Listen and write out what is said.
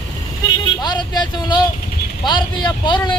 భారతదేశంలో భారతీయ పౌరుల.